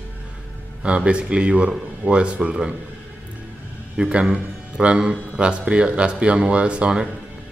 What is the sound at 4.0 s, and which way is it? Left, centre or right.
A man's voice, centre.